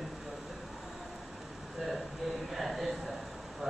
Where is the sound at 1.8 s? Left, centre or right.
Centre.